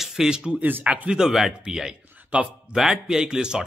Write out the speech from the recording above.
Phase 2 is actually the VAT PI. तो आप VAT pi के लिए शॉर्ट।